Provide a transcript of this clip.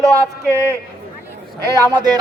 আজকে এই আমাদের।